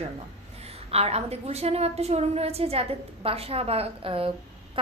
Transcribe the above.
জন্য। আর আমাদের গুলশানেও একটা শোরুম রয়েছে, যাদের বাসা বা